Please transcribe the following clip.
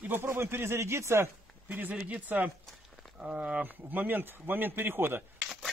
И попробуем перезарядиться в момент перехода.